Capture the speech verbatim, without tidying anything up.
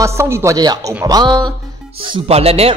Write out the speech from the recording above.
စောင့်ကြည့်သွားကြရအောင်ပါပါ။ စူပါလက်နဲ့